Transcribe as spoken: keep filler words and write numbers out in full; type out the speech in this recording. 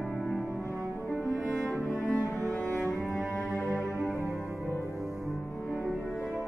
(no speech)